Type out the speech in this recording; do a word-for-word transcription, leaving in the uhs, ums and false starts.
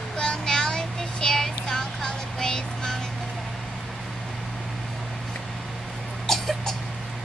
Well, now I'd like to share a song called The Greatest Mom in the World.